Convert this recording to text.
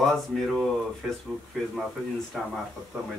मेरो Facebook page मार्फत, Insta मार्फत त मैले।